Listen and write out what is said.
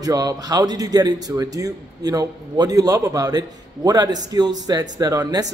Job? How did you get into it? What do you love about it? What are the skill sets that are necessary?